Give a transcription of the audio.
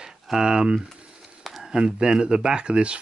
And then at the back of this